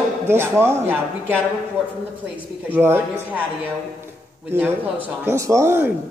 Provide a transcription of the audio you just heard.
That's fine. Yeah, we got a report from the police because you're on your patio with no clothes on. That's fine.